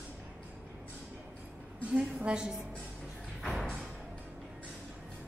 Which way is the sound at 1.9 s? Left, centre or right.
Centre.